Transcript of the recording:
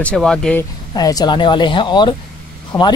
सेवा के चलाने वाले हैं और हमारी।